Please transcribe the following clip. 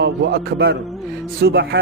Akbar.